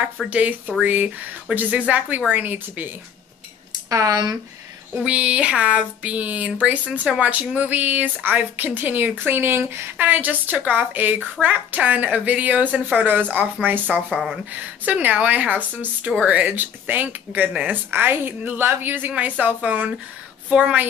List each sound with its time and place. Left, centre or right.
0.3 s speech: right
3.9 s speech: right
4.9 s a woman's voice: right
9.9 s a woman's voice: right
14.1 s speech: centre
14.9 s speech: right
17.9 s a woman's voice: right